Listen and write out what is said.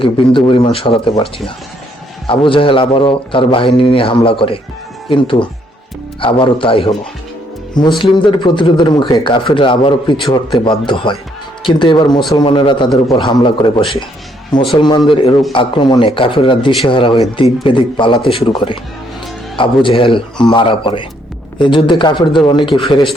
বিন্দু পরিমাণ সরাতে পারছি না। আবু জাহেল আবারও তার বাহিনী নিয়ে হামলা করে, কিন্তু আবারও তাই হলো। মুসলিমদের প্রতিরোধের মুখে কাফেররা আবারও পিছু হটতে বাধ্য হয়, কিন্তু এবার মুসলমানেরা তাদের উপর হামলা করে বসে। মুসলমানদের এরূপ আক্রমণে কাফেররা দিশেহারা হয়ে দিক বেদিক পালাতে শুরু করে। আবু জেহেল মারা পড়ে। এ যুদ্ধে কাফেরদের অনেকে ফেরেশতা।